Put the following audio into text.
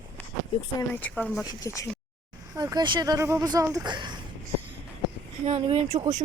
Yoksa hemen çıkalım, vakit geçirelim. Arkadaşlar, arabamızı aldık. Yani benim çok hoşuma